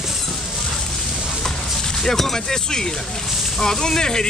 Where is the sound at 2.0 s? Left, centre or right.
Centre.